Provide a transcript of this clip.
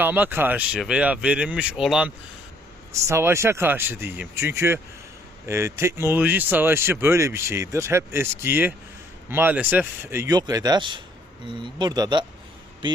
Ama karşı veya verilmiş olan savaşa karşı diyeyim. Çünkü teknoloji savaşı böyle bir şeydir. Hep eskiyi maalesef yok eder. Burada da bir